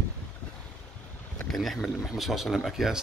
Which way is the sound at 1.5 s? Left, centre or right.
Centre.